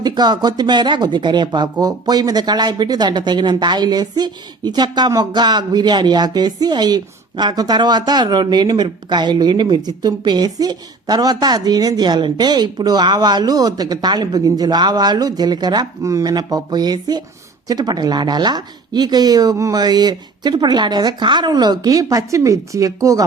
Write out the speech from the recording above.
కొత్తిమీర, కొద్ది కరివేపాకు. పొయ్యి మీద కళాయి పెట్టి దాంట్లో తగినంత ఆయిల్ వేసి ఈ చెక్క మొగ్గ బిర్యానీ ఆకేసి అవి తర్వాత 2 ఎండుమిరపకాయలు ఎండుమిర్చి తుంపేసి తర్వాత అది ఏం చేయాలంటే ఇప్పుడు ఆవాలు, తాళింపు గింజలు, ఆవాలు, జీలకర్ర, మినపప్పు వేసి చిటపటలాడాల. ఈ చిటపటలాడేది కారంలోకి పచ్చిమిర్చి ఎక్కువగా.